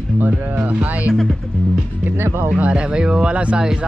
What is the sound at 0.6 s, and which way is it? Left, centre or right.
Speech, right.